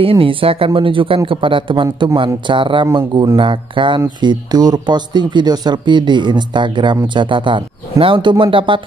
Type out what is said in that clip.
Ini saya akan menunjukkan kepada teman-teman cara menggunakan fitur posting video selfie di Instagram catatan. Nah, untuk mendapatkan